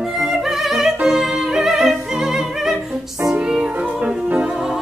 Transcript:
Ne vedete, s'io.